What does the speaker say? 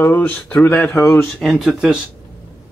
Hose through that hose into this.